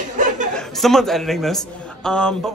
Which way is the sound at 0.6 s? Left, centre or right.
Centre.